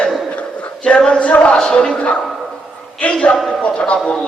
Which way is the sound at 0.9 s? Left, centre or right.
Left.